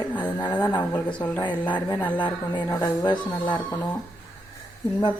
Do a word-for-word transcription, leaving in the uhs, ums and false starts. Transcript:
அதனால தான் நான் உங்களுக்கு சொல்கிறேன், எல்லாருமே நல்லா இருக்கணும், என்னோடய வியூவர்ஸ் நல்லா இருக்கணும். இனிமேல்.